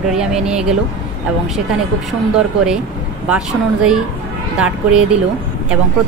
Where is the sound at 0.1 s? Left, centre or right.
Centre.